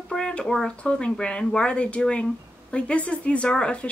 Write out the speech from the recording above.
Brand or a clothing brand, and why are they doing, like, this is the Zara